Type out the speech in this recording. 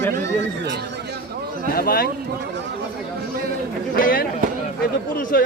হ্যাঁ ভাই, এই তো পুরুষ।